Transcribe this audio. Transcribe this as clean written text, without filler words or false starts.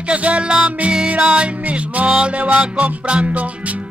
Que se la mira y mismo le va comprando.